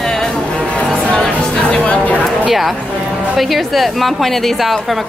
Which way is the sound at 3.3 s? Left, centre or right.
Centre.